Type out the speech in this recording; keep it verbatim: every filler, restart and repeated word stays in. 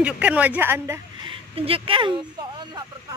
Tunjukkan wajah Anda. Tunjukkan.